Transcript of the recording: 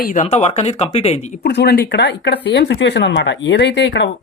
ఇదంతా వర్క్ అనేది కంప్లీట్ అయింది. ఇప్పుడు చూడండి, ఇక్కడ సేమ్ సిచ్యువేషన్ అనమాట. ఏదైతే ఇక్కడ